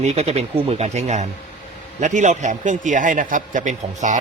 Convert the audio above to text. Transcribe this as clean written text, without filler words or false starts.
นี้ก็จะเป็นคู่มือการใช้งาน และที่เราแถมเครื่องเจียร์ให้นะครับ จะเป็นของซาร์